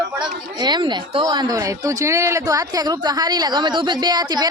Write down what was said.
એમ ને તો વાંધો નહીં. તું ઝીણી એટલે તું હાથી ગ્રુપ તો હારી લાગે. અમે તો ઊભી જ બે હાથી.